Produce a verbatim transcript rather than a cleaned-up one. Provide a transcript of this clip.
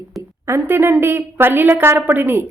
అంతేనండి, పల్లీల కారపొడిని.